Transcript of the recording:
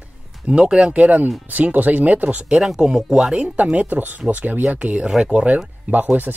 No crean que eran 5 o 6 metros, eran como 40 metros los que había que recorrer bajo estas